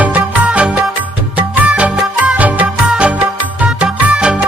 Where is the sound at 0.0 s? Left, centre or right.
Right.